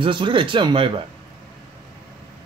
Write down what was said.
味噌汁が一番うまいばい。